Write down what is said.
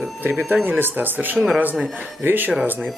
Трепетание листа совершенно разные вещи, разные.